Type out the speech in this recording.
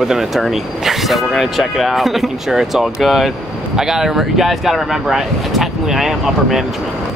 With an attorney. So we're going to check it out, making sure it's all good. You guys got to remember, technically I am upper management.